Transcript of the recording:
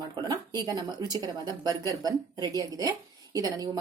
ಮಾಡ್ಕೊಳ್ಳೋಣ. ಈಗ ನಮ್ಮ ರುಚಿಕರವಾದ ಬರ್ಗರ್ ಬನ್ ರೆಡಿಯಾಗಿದೆ. ಇದನ್ನ ನೀವು.